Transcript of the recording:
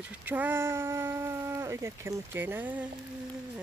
Cho ở nhà kia một chế nó.